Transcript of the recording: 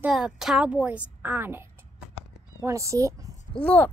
The cowboys on it. Want to see it? Look.